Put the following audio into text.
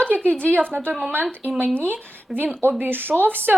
Який діяв на той момент, і мені він обійшовся.